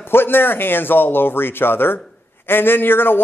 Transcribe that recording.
Putting their hands all over each other. And then you're going to